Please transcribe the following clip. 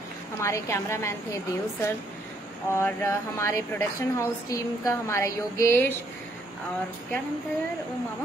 हमारे कैमरामैन थे देव सर, और हमारे production house team का हमारा योगेश, और क्या नाम था यार वो मामा।